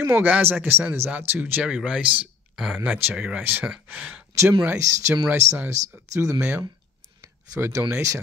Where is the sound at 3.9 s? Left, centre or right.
Right.